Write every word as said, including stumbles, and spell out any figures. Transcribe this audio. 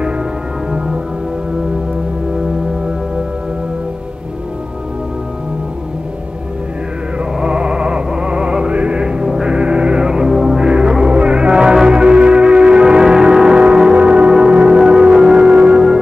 Ihr aber bringt er.